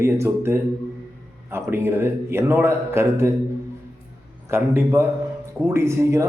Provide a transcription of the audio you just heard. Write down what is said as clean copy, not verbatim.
சொத்து அப்படிங்கிறது என்னோட கருத்து. கண்டிப்பாக கூடி சீக்கிரம்.